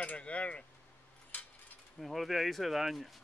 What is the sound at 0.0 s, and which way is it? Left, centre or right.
Speech, left.